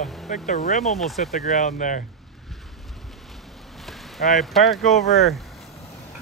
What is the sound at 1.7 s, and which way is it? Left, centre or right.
Speech, left.